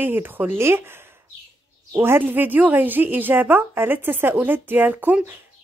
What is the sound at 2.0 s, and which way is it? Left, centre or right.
Speech, right.